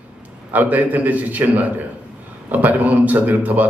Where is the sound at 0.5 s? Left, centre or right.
Right.